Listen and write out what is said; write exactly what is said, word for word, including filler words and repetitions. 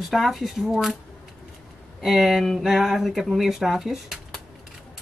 Staafjes ervoor. En nou ja, eigenlijk ik heb nog meer staafjes.